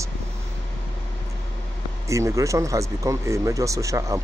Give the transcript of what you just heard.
Immigration has become a major social and